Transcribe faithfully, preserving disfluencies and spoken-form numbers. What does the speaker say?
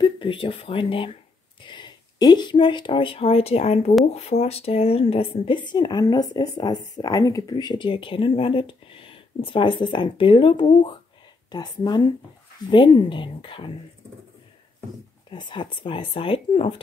Bücherfreunde, ich möchte euch heute ein Buch vorstellen, das ein bisschen anders ist als einige Bücher, die ihr kennen werdet. Und zwar ist es ein Bilderbuch, das man wenden kann. Das hat zwei Seiten. Auf